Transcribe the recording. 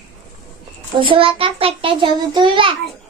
পশু কাকু, একটা ছবি তুলবে?